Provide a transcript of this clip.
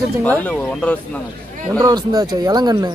1.5 வருஷம் தாங்க. 1.5 வருஷம் தான் ஆச்சு. இளங்கன்று.